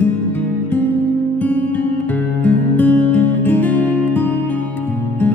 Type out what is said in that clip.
(no speech)